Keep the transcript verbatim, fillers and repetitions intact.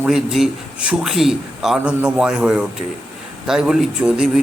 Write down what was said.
সমৃদ্ধি, সুখী, আনন্দময় হয়ে ওঠে। তাই বলি, যদি।